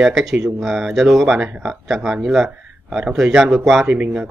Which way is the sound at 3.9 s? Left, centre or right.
Right.